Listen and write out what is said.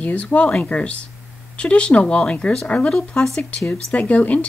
Use wall anchors. Traditional wall anchors are little plastic tubes that go into